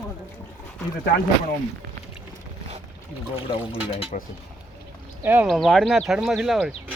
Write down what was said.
એ તો ચાલશે, પણ આમ ગોબડા ઓગળી જાય પછી. એ વાડના થડમાંથી લાવો.